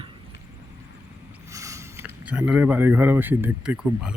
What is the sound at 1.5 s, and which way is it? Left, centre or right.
Speech, centre.